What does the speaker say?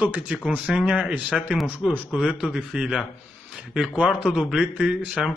Che ci consegna il settimo scudetto di fila, il quarto doublete sempre.